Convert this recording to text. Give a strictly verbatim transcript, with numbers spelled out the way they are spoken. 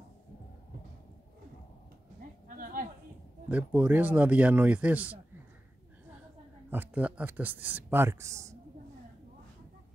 Δεν μπορείς να διανοηθείς αυτά, αυτές τις υπάρξεις.